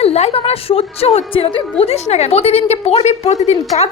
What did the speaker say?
Life আমার আর সহ্য হচ্ছে না, তুই বুঝিস না কেন? প্রতিদিনকে পড়বি, প্রতিদিন কাজ।